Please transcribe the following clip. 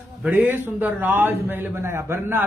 बड़े सुंदर राजमहल बनाया। वरना।